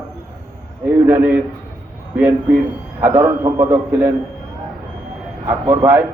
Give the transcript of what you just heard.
এই ইউনিয়নের বিএনপির সাধারণ সম্পাদক ছিলেন আকবর ভাই।